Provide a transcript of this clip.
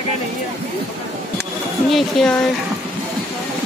ये क्या है?